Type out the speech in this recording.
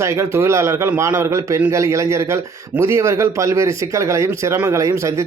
விவசாயிகள், தொழிலாளர்கள், மாணவர்கள், பெண்கள், இளைஞர்கள், முதியவர்கள் பல்வேறு சிக்கல்களையும் சிரமங்களையும் சந்தித்து.